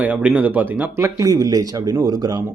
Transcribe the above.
அப்படின்னு வந்து பார்த்தீங்கன்னா பிளக்லி வில்லேஜ் அப்படின்னு ஒரு கிராமம்.